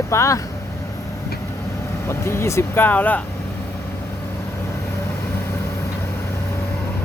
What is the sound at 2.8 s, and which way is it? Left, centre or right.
Speech, left.